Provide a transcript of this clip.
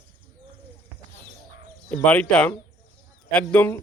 এই বাড়িটা একদম।